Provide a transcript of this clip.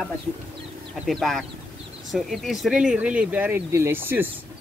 At the back. So it is really, really very delicious.